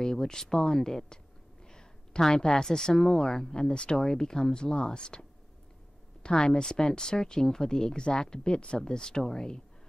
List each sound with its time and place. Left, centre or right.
0.0 s speech: centre
6.2 s speech: left